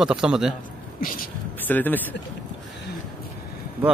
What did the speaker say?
Автомат, э? Пистолет эмес.